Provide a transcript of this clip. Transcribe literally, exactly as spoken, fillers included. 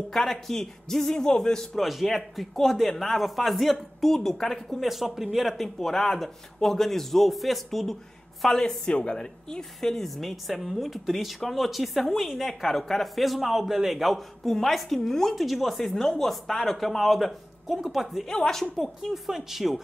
O cara que desenvolveu esse projeto, que coordenava, fazia tudo, o cara que começou a primeira temporada, organizou, fez tudo, faleceu, galera. Infelizmente, isso é muito triste, que é uma notícia ruim, né, cara? O cara fez uma obra legal, por mais que muito de vocês não gostaram, que é uma obra, como que eu posso dizer? Eu acho um pouquinho infantil.